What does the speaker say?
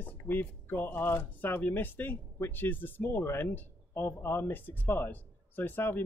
We've got our Salvia Misty, which is the smaller end of our Mystic Spires. So Salvia